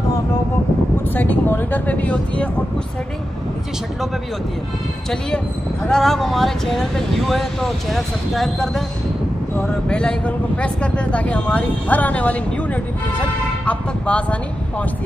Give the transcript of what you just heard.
हूँ आप लोगों को। कुछ सेटिंग मॉनिटर पे भी होती है और कुछ सेटिंग नीचे शटलों पे भी होती है। चलिए, अगर आप हमारे चैनल पे न्यू है तो चैनल सब्सक्राइब कर दें और बेल आइकन को प्रेस कर दें ताकि हमारी हर आने वाली न्यू नोटिफिकेशन आप तक बआसानी पहुंचती।